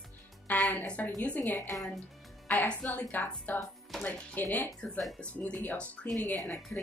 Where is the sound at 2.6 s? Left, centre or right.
Left.